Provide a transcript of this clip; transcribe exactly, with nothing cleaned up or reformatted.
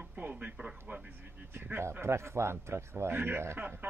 Полный прохван, извините. Да, прохван, прохван, да.